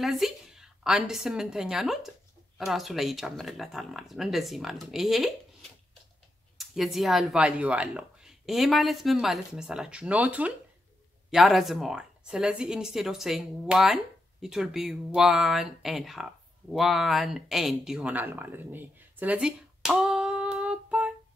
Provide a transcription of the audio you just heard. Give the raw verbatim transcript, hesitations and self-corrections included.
ስለዚህ አንድ ስምንተኛ note ራሱ ላይ ይጨምርለታል ማለት ነው። እንደዚህ ማለት ነው። ይሄ የዚህ ያህል value አለው። ይሄ ማለት ምን ማለት መሰላችሁ? Note ኡን ያረዝመዋል። ስለዚህ instead of saying one, it will be one and half, one and ይሆናል ማለት ነው። ይሄ ስለዚህ አባይ።